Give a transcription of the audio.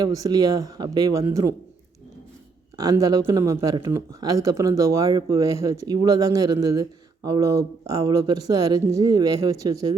உசிலியாக அப்படியே வந்துடும். அந்த அளவுக்கு நம்ம பெரட்டணும். அதுக்கப்புறம் இந்த வாழைப்பூ வேக வச்சு இவ்வளோ தாங்க இருந்தது. அவ்வளோ அவ்வளோ பெருசாக அரிஞ்சு வேக வச்சு வச்சது.